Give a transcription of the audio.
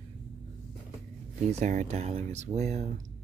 These are $1 as well.